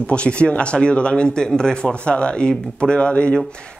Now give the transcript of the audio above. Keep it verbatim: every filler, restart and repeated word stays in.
Posición ha salido totalmente reforzada y prueba de ello.